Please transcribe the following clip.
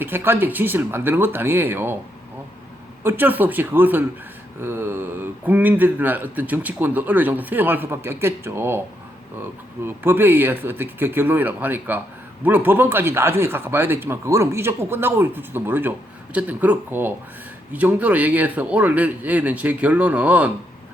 객관적 진실을 만드는 것도 아니에요. 어쩔 수 없이 그것을 국민들이나 어떤 정치권도 어느 정도 수용할 수밖에 없겠죠. 그 법에 의해서 어떻게 결론이라고 하니까 물론 법원까지 나중에 가봐야 됐지만 그거는 이 정권 끝나고 있을지도 모르죠. 어쨌든 그렇고 이 정도로 얘기해서 오늘 내리는 제 결론은.